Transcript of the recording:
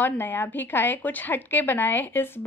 और नया भी खाए, कुछ हटके बनाए इस।